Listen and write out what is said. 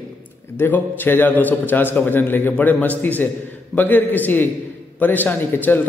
देखो 6250 का वजन लेके बड़े मस्ती से बगैर किसी परेशानी के चल।